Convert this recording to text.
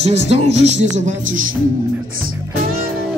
Nie zdążysz, nie zobaczysz nic.